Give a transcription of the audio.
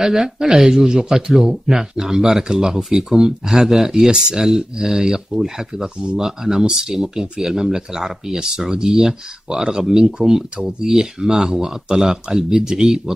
هذا فلا يجوز قتله. نعم. نعم، بارك الله فيكم. هذا يسأل يقول: حفظكم الله، أنا مصري مقيم في المملكة العربية السعودية، وأرغب منكم توضيح ما هو الطلاق البدعي.